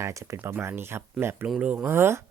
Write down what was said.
จะเป็นประมาณนี้ครับ map โล่งๆเฮ้อ